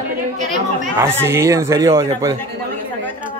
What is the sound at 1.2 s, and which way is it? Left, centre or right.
Speech, centre.